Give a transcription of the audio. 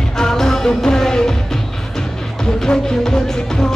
I love the way you lick your lips and call.